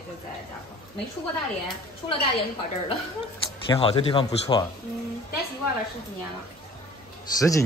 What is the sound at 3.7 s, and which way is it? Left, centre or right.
Speech, centre.